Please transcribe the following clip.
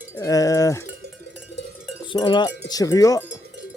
Sonra çıkıyor.